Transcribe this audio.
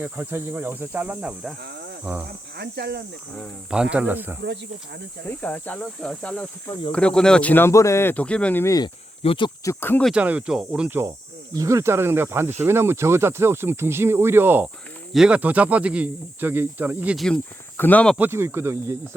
걸쳐진 걸 여기서 잘랐나 보다. 어. 반 잘랐네. 반 잘랐어. 부러지고 반은 잘랐. 그러니까 잘랐어. 잘라서 툭 여기. 그래갖고 내가 지난번에 도깨비형님이 요쪽 큰 거 있잖아요, 요쪽 오른쪽. 이걸 자르는 내가 반대했어. 왜냐면 저거 자체가 없으면 중심이 오히려 얘가 더 자빠지기 저기 있잖아. 이게 지금 그나마 버티고 있거든. 이게 있어.